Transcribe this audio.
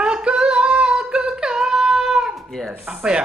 Aku lakukan. Yes. Apa ya?